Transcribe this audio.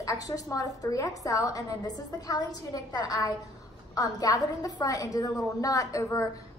Extra small to 3XL, and then this is the Cali tunic that I gathered in the front and did a little knot over.